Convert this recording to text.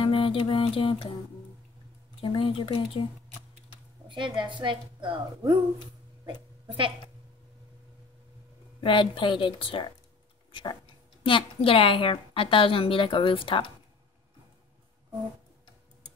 Oh shit, that's like a roof. Wait, what's that? Red painted shirt. Yeah, get out of here. I thought it was gonna be like a rooftop. Oh.